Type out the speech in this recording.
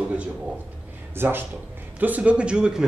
Događa ovde. Zašto? To se događa uvek na